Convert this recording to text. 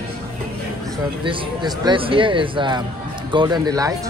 So this place here is Golden Delight.